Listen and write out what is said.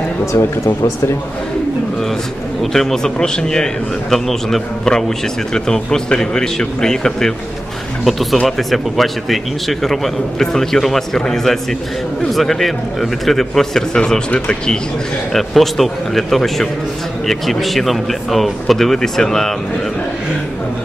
На цьому відкритому просторі? Отримав запрошення, давно вже не брав участь в відкритому просторі, вирішив приїхати, потусуватися, побачити інших представників громадських організацій. І взагалі відкритий простір – це завжди такий поштовх для того, щоб якимось чином подивитися на